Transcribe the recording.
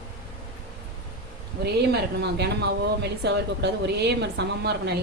ஒரே மாதிரி இருக்கணுமா, கனமாவோ மெலிசாவோ இருக்கக்கூடாது, ஒரே மாதிரி சமமாக இருக்கணும்.